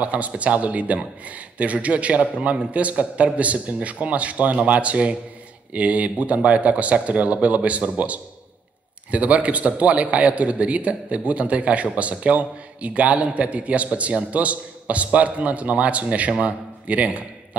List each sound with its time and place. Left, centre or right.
0.0 s a man's voice: right